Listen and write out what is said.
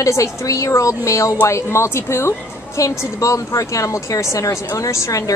It is a 3-year-old male white Maltipoo. Came to the Baldwin Park Animal Care Center as an owner surrender